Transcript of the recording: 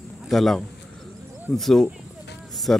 तलाव जो.